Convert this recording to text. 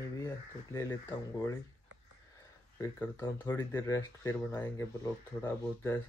भी है तो ले लेता हूँ गोली, फिर करता हूँ थोड़ी देर रेस्ट, फिर बनाएंगे ब्लॉग थोड़ा बहुत जैसा।